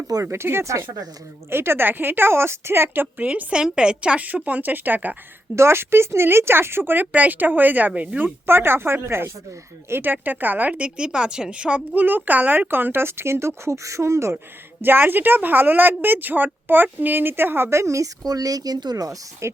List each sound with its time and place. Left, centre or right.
0.3 s speech: right
3.2 s a woman's voice: right
5.5 s speech: right
8.4 s speech: right
9.9 s a woman's voice: right; by 11.8 s centre
11.9 s speech: right
13.7 s speech: right
14.8 s speech: right
18.3 s speech: right
19.4 s speech: right